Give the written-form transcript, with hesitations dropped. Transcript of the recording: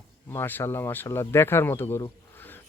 মাশাল্লাহ মাশাল্লাহ, দেখার মতো গরু।